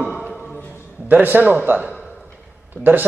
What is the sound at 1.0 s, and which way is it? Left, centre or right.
A man's voice, right.